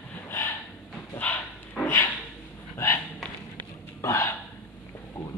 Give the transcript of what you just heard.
ここ。